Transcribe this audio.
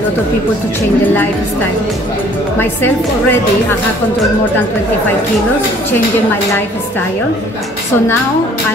A lot of people to change their lifestyle. Myself already, I have controlled more than 25 kilos, changing my lifestyle. So now